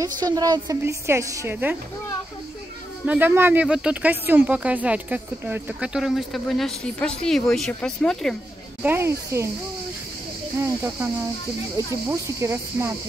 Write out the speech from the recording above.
Мне все нравится блестящее, да? Надо маме вот тот костюм показать, который мы с тобой нашли. Пошли его еще посмотрим. Да, Есень? Глянь, как она эти бусики рассматривает.